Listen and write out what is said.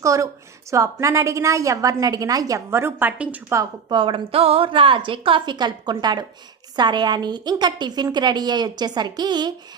స్వప్నని అడిగినా ఎవరిని అడిగినా ఎవ్వరూ పట్టించుకోకపోవడంతో రాజే కాఫీ కలుపుకుంటాడు. సరే అని ఇంకా టిఫిన్కి రెడీ అయ్యి వచ్చేసరికి.